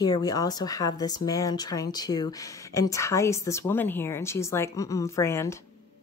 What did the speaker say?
Here we also have this man trying to entice this woman here, and she's like, mm-mm, friend.